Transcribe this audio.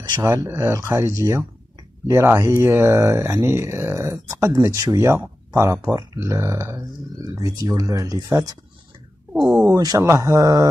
الأشغال الخارجية اللي راهي يعني تقدمت شوية par rapport الفيديو اللي فات، وان شاء الله.